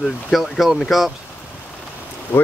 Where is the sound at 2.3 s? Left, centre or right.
Left.